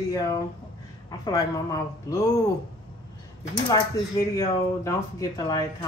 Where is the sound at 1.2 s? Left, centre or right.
Centre.